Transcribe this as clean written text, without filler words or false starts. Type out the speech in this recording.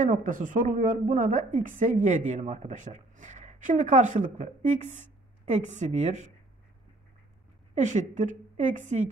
Noktası soruluyor. Buna da x'e y diyelim arkadaşlar. Şimdi karşılıklı x eksi 1 eşittir. Eksi